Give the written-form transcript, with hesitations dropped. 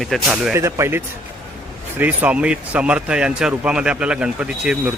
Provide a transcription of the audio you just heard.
इथे चालू आहे. इथे पहिलीच श्री स्वामी समर्थ यांच्या रूपामध्ये आपल्याला गणपतीची मूर्ती.